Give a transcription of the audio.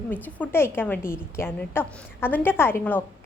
ഒരുമിച്ച് ഫുഡ് കഴിക്കാൻ വേണ്ടി ഇരിക്കുകയാണ് കേട്ടോ. അതിന്റെ കാര്യങ്ങളൊക്കെ.